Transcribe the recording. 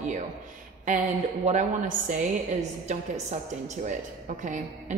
You. And what I want to say is don't get sucked into it, okay? And